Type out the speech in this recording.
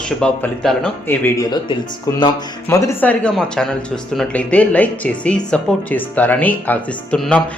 శుభ ఫలితాలను ఈ వీడియోలో తెలుసుకుందాం. మొదటిసారిగా మా ఛానల్ చూస్తున్నట్లయితే లైక్ చేసి సపోర్ట్ చేస్తారని ఆశిస్తున్నాం.